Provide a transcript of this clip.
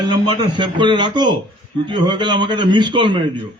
নাম্বারটা সেভ করে রাখো, ছুটি হয়ে গেলে আমাকে একটা মিস কল মেরে দিও।